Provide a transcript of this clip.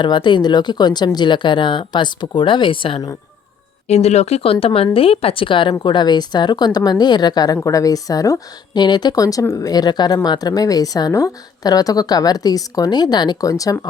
తర్వాత ఇందులోకి కొంచెం జీలకర్ర, పసుపు కూడా వేసాను. ఇందులోకి కొంతమంది పచ్చికారం కూడా వేస్తారు, కొంతమంది ఎర్రకారం కూడా వేస్తారు. నేనైతే కొంచెం ఎర్రకారం మాత్రమే వేసాను. తర్వాత ఒక కవర్ తీసుకొని దానికి కొంచెం